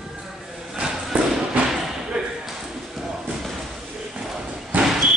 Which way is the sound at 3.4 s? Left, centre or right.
Centre.